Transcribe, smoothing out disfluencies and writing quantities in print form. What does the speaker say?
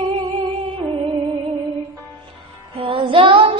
'Cause I'm